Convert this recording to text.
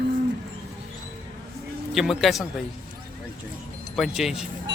किंमत काय सांगता येईल? 85.